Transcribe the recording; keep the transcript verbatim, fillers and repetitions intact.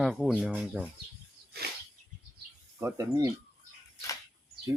คูณเนี่ยของเจ้า ก็จะมี